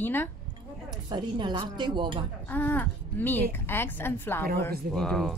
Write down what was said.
Farina, latte e uova. Ah, milk, eggs and flour. Wow.